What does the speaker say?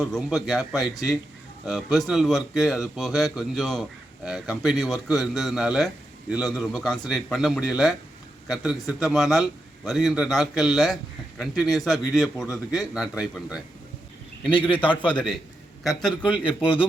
ரொம்ப கேப் ஆயிடுச்சு. Personal work, அது போக கொஞ்சம் கம்பெனி ஒர்க்கும் இருந்ததுனால இதில் வந்து ரொம்ப கான்சன்ட்ரேட் பண்ண முடியலை. கர்த்தருக்கு சித்தமானால் வருகின்ற நாட்களில் கண்டினியூஸாக வீடியோ போடுறதுக்கு நான் ட்ரை பண்ணுறேன். இன்றைக்குரிய thought for the டே, கர்த்தருக்குள் எப்பொழுதும்.